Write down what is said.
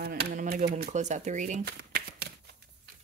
And then I'm going to go ahead and close out the reading.